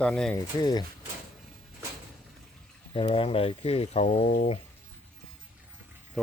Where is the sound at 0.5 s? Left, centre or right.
Left.